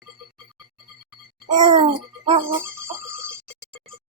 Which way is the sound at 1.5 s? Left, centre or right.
Centre.